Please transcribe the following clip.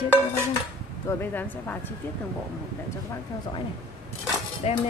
Rồi bây giờ em sẽ vào chi tiết từng bộ một để cho các bác theo dõi này. Đem.